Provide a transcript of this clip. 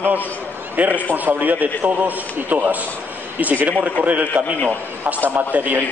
Es responsabilidad de todos y todas. Y si queremos recorrer el camino hasta materializar.